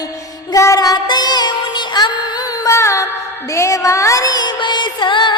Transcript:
घरात येऊन अंबा देवारी.